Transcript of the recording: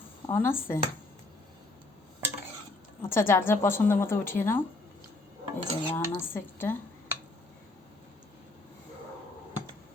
On আছে। আচ্ছা, যার যার পছন্দ মতো উঠিয়ে নাও। এই যে রান আছে একটা।